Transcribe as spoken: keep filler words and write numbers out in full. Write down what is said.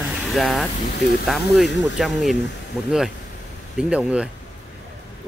Giá chỉ từ tám mươi đến một trăm nghìn một người, tính đầu người.